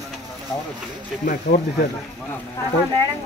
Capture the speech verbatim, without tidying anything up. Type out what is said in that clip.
Cover తీసేద్దాం.